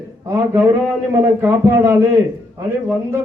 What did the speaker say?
ఆ గౌరవాన్ని మనం కాపాడాలి అని 100.